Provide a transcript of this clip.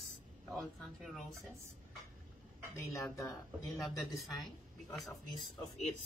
The Old Country Roses. They love the design because of its.